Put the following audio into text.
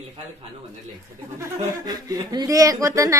लेखाले खानु भनेर लेख्छ। लिएको त।